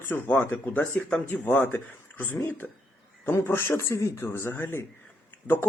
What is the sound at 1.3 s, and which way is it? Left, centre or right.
Speech, left.